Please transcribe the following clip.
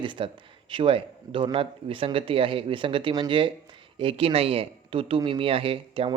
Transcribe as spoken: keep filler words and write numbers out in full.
दिसतात. शिवाय धोरणात विसंगती आहे. विसंगती म्हणजे एकी नाही आहे, तू तू मी मी आहे. त्यामुळे.